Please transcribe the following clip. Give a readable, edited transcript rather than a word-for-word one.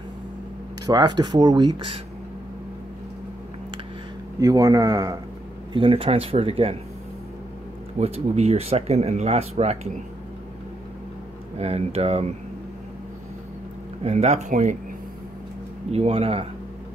So after 4 weeks, you're gonna transfer it again, which will be your second and last racking. And at that point, you wanna